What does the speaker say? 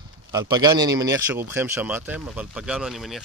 על פגאני אני מניח שרובכם שמעתם, אבל פגאנו אני מניח.